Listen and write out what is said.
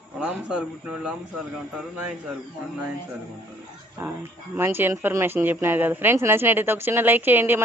వాళ్ళు అమ్మసాలు పుట్టిన వాళ్ళు అమ్మసాలుగా ఉంటారు, నాయనసాలు పుట్టిన వాళ్ళు నాయనసాలుగా ఉంటారు. మంచి ఇన్ఫర్మేషన్ చెప్పినారు కదా ఫ్రెండ్స్. నచ్చినట్టయితే ఒక చిన్న లైక్ చేయండి.